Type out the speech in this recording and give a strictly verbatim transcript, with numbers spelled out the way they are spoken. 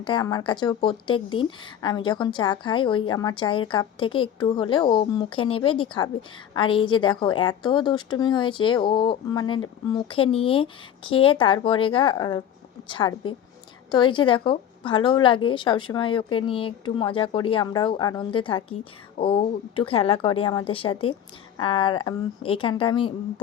আমার কাছে ও প্রত্যেক দিন আমি যখন চা খাই, ওই আমার চায়ের কাপ থেকে একটু হলে ও মুখে নেবে, দিয়ে খাবে। আর এই যে দেখো, এত দুষ্টুমি হয়েছে, ও মানে মুখে নিয়ে খেয়ে তারপরে গা ছাড়বে। তো এই যে দেখো, ভালোও লাগে সবসময় ওকে নিয়ে একটু মজা করি, আমরাও আনন্দে থাকি, ও একটু খেলা করে আমাদের সাথে। আর এখানটা আমি।